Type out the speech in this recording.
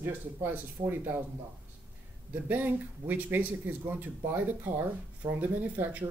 Suggested price is $40,000. The bank, which basically is going to buy the car from the manufacturer.